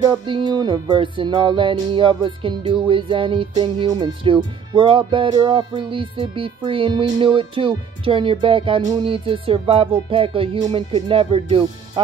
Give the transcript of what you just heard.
Of the universe, and all any of us can do is anything humans do. We're all better off released to be free, and we knew it too. Turn your back on who needs a survival pack a human could never do.